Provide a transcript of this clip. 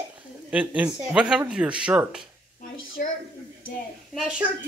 And what happened to your shirt? My shirt is dead. My shirt.